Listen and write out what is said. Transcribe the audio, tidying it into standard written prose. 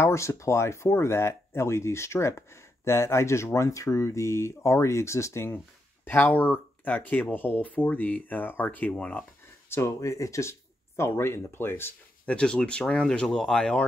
Power supply for that LED strip that I just run through the already existing power cable hole for the RK1 up. So it just fell right into place. That just loops around. There's a little IR.